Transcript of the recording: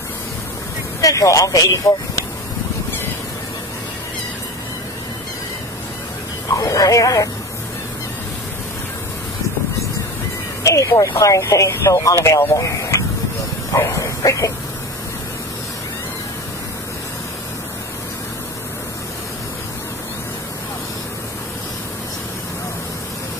Central Alpha 84. 84 is clearing city, still unavailable. Proceed.